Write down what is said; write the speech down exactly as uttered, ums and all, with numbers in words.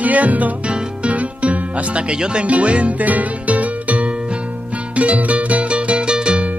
Hasta que yo te encuentre.